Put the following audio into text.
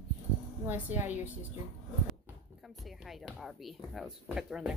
You want to say hi to your sister? Come say hi to Arby. That was cut through in there.